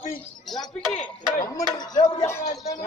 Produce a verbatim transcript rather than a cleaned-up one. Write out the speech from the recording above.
ரப்பிக்கு. கம்முனு தேவடியா.